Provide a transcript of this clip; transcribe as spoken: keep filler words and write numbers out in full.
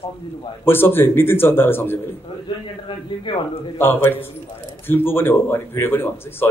मैले सम्झेँ, नितिन चन्दालाई सम्झेँ मैले। फिल्मको पनि हो अनि भिडियो पनि उहाँ चाहिँ। सरी।